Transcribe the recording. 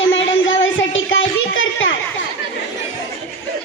Madam जावईसाठी काय बी करतात.